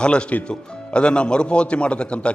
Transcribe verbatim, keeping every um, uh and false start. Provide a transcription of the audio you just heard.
ಬಹಳಷ್ಟಿತ್ತು. ಅದನ್ನು ಮರುಪಾವತಿ ಮಾಡತಕ್ಕಂಥ.